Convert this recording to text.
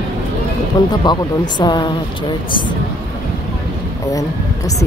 Pupunta po ako doon sa church. Ayan, kasi